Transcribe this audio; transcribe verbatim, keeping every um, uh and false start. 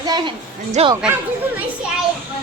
જો કઈ.